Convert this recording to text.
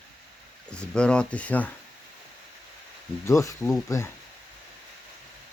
Збиратися до слупи.